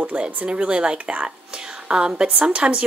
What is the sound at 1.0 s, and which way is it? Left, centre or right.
Speech, right.